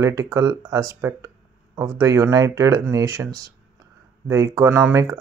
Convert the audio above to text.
Political aspect of the United Nations, the economic.